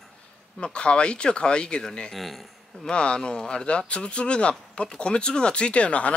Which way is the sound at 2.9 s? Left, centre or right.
Left.